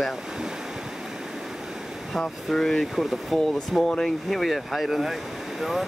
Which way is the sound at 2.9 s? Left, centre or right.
Centre.